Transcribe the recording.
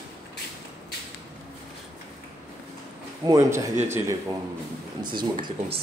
المهم تحياتي لكم، نسيت ما قلت لكم.